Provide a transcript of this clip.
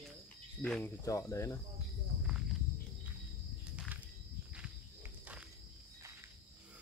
Đường thì chọ đấy nè.